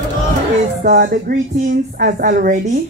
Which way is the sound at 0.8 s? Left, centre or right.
Right.